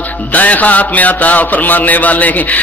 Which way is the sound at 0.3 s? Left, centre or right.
Left.